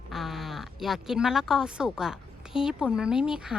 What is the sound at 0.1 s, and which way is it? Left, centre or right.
Speech, centre.